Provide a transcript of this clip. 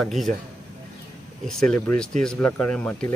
লাগি যায়। এই চেলিব্ৰিটিছবিলাক কাৰণে মাতিলে।